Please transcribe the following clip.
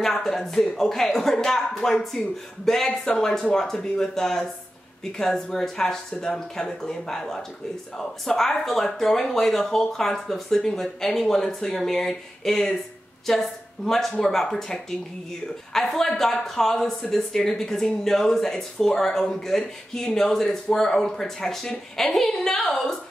Not gonna do, okay? We're not going to beg someone to want to be with us because we're attached to them chemically and biologically. So I feel like throwing away the whole concept of sleeping with anyone until you're married is just much more about protecting you. I feel like God calls us to this standard because he knows that it's for our own good. He knows that it's for our own protection, and he knows